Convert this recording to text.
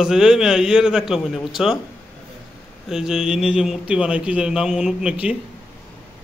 এই মেয়ে ইয়ে দেখলাম না, বুঝছো? এই যে ইনি যে মূর্তি বানায়, কি জানি নাম, অনুপ নাকি?